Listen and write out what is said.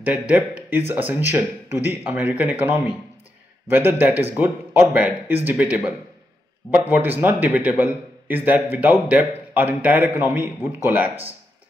That debt is essential to the American economy. Whether that is good or bad is debatable. But what is not debatable is that without debt, our entire economy would collapse.